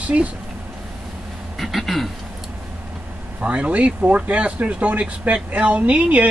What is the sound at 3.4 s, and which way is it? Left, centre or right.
Speech, right.